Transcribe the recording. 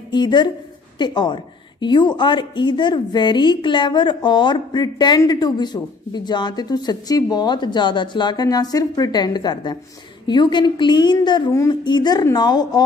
Either تے or۔ You are either very clever or pretend to be so. وی جاں تے توں سچی بہت زیادہ چالاک ہے جاں صرف پریٹینڈ کردا۔ You can clean the room either now.